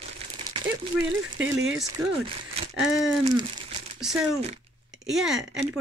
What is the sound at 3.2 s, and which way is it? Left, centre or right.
Crumpling, centre.